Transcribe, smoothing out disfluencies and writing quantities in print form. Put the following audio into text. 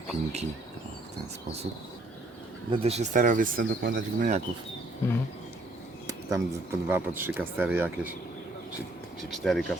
Pinki w ten sposób. Będę się starał, wiesz co, dokładać gnojaków. Tam po dwa, po trzy kastery jakieś, czy cztery.